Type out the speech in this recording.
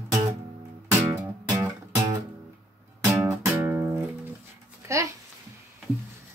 Okay.